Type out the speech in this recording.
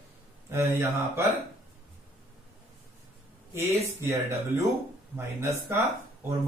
यहां पर ए square W minus का और।